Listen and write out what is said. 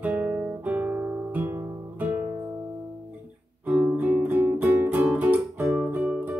(no speech)